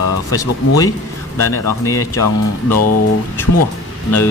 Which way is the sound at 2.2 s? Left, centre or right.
Left.